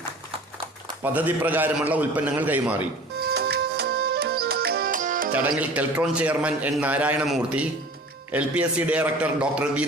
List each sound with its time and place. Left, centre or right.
1.0 s a man's voice: centre
3.2 s music: right
5.3 s a man's voice: centre